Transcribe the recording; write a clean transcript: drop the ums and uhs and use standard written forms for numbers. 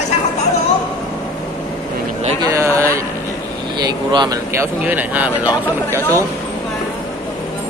Mình lấy cái dây curo mình kéo xuống dưới này ha, mình lòn xuống mình kéo xuống.